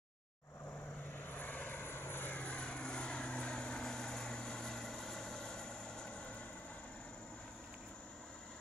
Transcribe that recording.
(no speech)